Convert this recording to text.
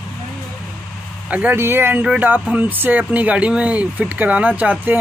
अगर ये एंड्रॉयड आप हमसे अपनी गाड़ी में फिट कराना चाहते हैं।